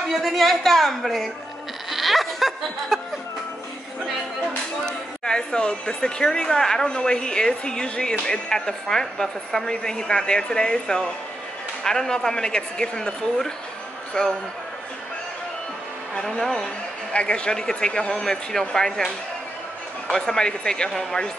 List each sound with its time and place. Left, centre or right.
0.1 s a woman's voice: centre
1.9 s a sound: centre
4.8 s a man's voice: centre
16.2 s speech: centre
17.1 s speech: left
20.9 s a woman's voice: centre